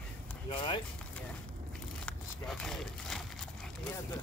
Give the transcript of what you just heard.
You all right? Yeah. Scratch it.